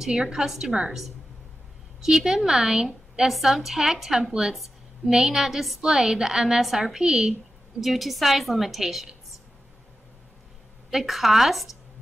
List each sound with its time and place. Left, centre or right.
0.1 s a woman's voice: centre
7.8 s a woman's voice: centre
10.9 s a woman's voice: centre